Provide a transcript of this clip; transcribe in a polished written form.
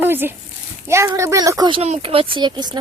Друзі, я гриби на кожному кроці якісь.